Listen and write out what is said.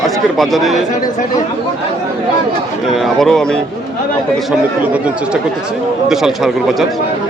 আজকের বাজারে আবারও আমি আপনাদের সামনে তুলে ধরার চেষ্টা করতেছি দেশাল ষাঁড় বাজার।